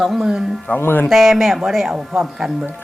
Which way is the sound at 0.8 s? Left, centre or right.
Left.